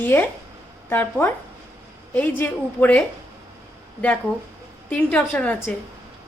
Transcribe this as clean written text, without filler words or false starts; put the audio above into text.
দিয়ে তারপর এই যে উপরে দেখো তিনটে অপশান আছে।